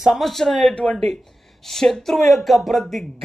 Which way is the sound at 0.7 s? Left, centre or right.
Left.